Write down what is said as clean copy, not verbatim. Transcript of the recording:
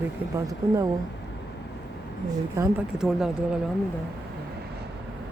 이렇게 봐도 끝나고 이렇게 한 바퀴 돌다가 들어가려고 합니다.